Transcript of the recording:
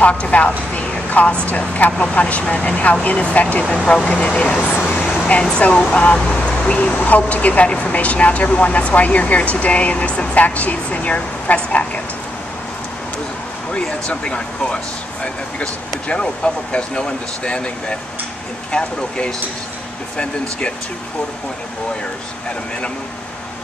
Talked about the cost of capital punishment and how ineffective and broken it is. And so we hope to get that information out to everyone. That's why you're here today, and there's some fact sheets in your press packet. Let me add something on costs, because the general public has no understanding that in capital cases, defendants get two court-appointed lawyers at a minimum.